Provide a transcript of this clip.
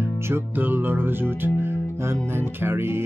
Chuck the lorivers oot and then carry